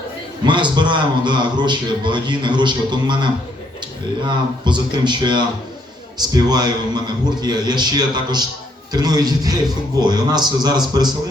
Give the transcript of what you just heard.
Ми збираємо, да, гроші, благодійні гроші. От у мене, я поза тим, що я співаю, у мене гурт є, я ще також треную дітей в футбол. І у нас зараз переселенці.